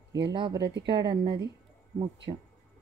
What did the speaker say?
ఎలా బ్రతికాడన్నది ముఖ్యం.